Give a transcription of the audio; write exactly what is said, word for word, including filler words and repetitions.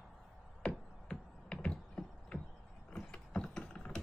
(no speech)